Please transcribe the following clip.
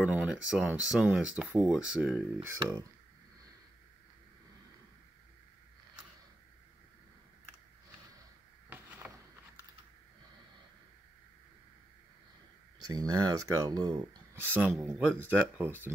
On it, so I'm assuming it's the Ford series. So see, now it's got a little symbol. What is that supposed to